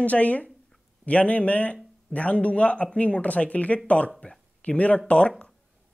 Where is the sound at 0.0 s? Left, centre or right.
Left.